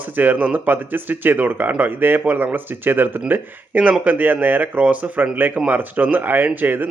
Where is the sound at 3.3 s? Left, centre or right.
Right.